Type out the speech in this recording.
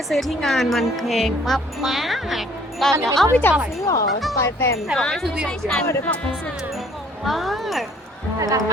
ซื้อที่งานมันแพงมากมากๆตอนนี้เอ้าพี่จ๋าซื้อเหรอสไปแฟน แต่บอกไม่ซื้ออย่างเดียว เดี๋ยวบอกไม่ซื้องงมาก